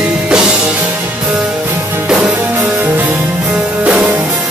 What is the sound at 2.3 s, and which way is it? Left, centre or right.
Music, right.